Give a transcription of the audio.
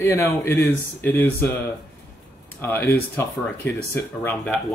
You know, it is tough for a kid to sit around that